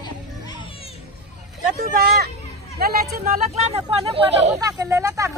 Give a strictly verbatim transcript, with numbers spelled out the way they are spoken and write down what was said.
ကတူပါလဲလဲချနော်လကလာနေပွားနေပွားတော့ကကလေလာတာ။